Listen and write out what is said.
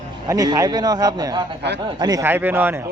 อันนี้ขายไปเนาะครับเนี่ย อันนี้ขายไปเนาะเนี่ย